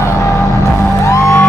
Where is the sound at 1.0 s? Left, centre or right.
Left.